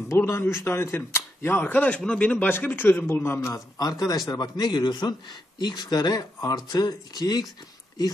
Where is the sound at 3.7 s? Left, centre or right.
Left.